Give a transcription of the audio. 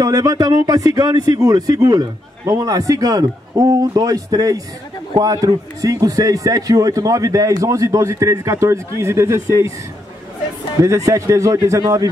Então levanta a mão pra cigano e segura, segura. Vamos lá, cigano. 1, 2, 3, 4, 5, 6, 7, 8, 9, 10, 11, 12, 13, 14, 15, 16, 17, 18, 19,